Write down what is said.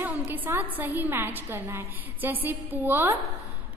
उनके साथ सही मैच करना है, जैसे पुअर।